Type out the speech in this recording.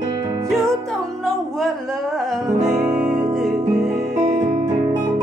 You don't know what love is.